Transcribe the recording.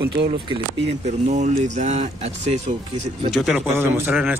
Con todos los que les piden, pero no les da acceso. Yo te lo puedo demostrar en